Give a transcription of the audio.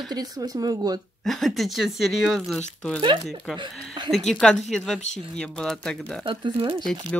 38 год. Ты что, серьезно, что ли, Ника? Таких конфет вообще не было тогда. А ты знаешь? Я тебе.